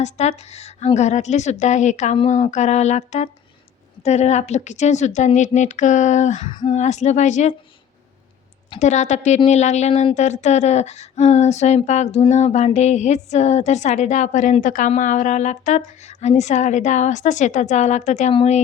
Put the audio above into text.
असतात आणि घरातलेसुद्धा हे कामं करावं लागतात. तर आपलं किचनसुद्धा नीटनेटकं असलं पाहिजे. तर आता पेरणी लागल्यानंतर तर स्वयंपाक, धुणं, भांडे हेच तर 10:30पर्यंत कामं आवरावं लागतात आणि 10:30 वाजता शेतात जावं लागतं. त्यामुळे.